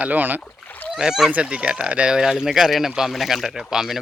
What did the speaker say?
സ്ഥലമാണ്. എപ്പോഴും ശ്രദ്ധിക്കാട്ടോ. അതായത് ഒരാളിന്നൊക്കെ അറിയണം പാമ്പിനെ കണ്ടിട്ട്. പാമ്പിനെ.